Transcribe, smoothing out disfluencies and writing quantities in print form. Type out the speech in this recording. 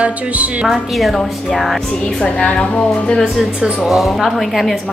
就是抹地的东西啊，洗衣粉啊，然后这个是厕所，马桶应该没有什么。